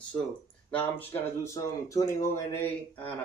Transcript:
So now I'm just gonna do some tuning on NA and